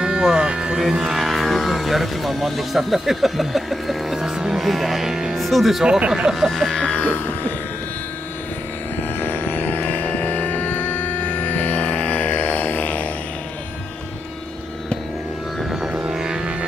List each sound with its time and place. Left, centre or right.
0.0 s music: right
0.9 s speech: centre
1.2 s speech: centre
5.3 s speech: centre
5.9 s speech: right
6.3 s a sound: centre
6.8 s a sound: left
7.1 s a sound: left
9.2 s music: left
16.1 s music: centre